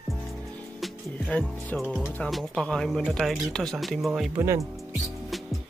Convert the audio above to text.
Yan. So, tamang pakain muna tayo dito sa ating mga ibunan.